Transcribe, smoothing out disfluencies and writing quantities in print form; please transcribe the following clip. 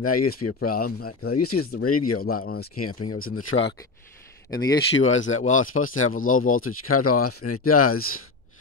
That used to be a problem, because I used to use the radio a lot when I was camping. It was in the truck. And the issue was that, well, it's supposed to have a low voltage cutoff, and it does.